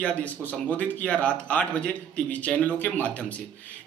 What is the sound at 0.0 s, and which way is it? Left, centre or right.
A man's voice, left.